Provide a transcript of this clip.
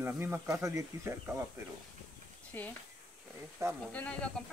En las mismas casas de aquí cerca, va, pero... Sí. Ahí estamos. ¿Usted no ha ido a comprar?